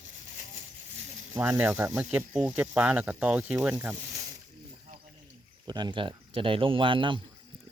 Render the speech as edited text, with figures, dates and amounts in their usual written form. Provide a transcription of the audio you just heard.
หว่านแล้วก็มาเก็บปูเก็บปลาแล้วก็ต่อคิวกันครับ ผู้นั้นก็จะได้ลงหว่านนำ